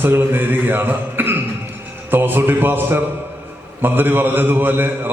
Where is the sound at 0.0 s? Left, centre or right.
Right.